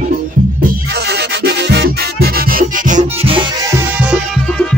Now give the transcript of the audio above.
(no speech)